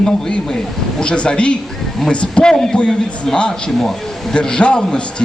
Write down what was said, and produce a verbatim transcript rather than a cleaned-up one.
Новими. Уже за рік ми з помпою відзначимо державності.